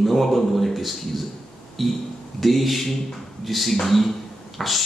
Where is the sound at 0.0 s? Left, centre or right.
Centre.